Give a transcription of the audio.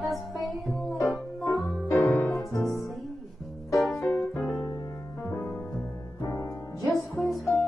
This feeling of ecstasy. Just squeeze me.